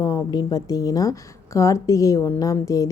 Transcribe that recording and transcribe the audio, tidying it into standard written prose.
அப்படின்னு பார்த்தீங்கன்னா கார்த்திகை 1ஆம் தேதி.